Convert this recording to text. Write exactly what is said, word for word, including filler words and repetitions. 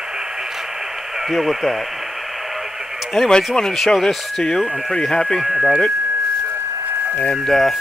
Deal with that. Anyway, I just wanted to show this to you. I'm pretty happy about it. And uh,